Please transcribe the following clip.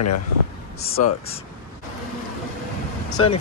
Sucks.